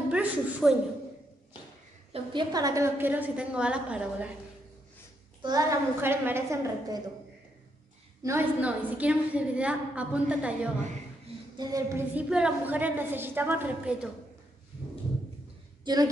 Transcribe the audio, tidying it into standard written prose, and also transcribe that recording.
Cumplir sus sueños. Los pies para qué los quiero si tengo alas para volar. Todas las mujeres merecen respeto. No es no, y si quieres más flexibilidad, apúntate a yoga. Desde el principio las mujeres necesitaban respeto. Yo no.